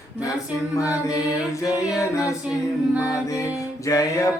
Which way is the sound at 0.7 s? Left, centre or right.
Left.